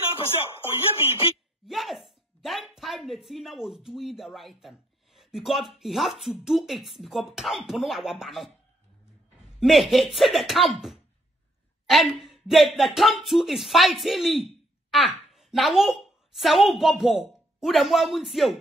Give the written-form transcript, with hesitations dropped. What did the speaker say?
Pɛ sɛ ɔyɛ biribi. Yes, that time Natina was doing the right thing because he have to do it because camp no awaba no. Me hate the camp and the camp too is fighting me. Ah, now wo sɛ wo bɔbɔ wo da mu amuntie o.